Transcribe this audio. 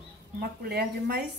Uma colher de maisena.